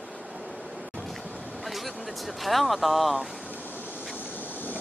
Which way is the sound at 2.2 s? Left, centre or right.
Centre.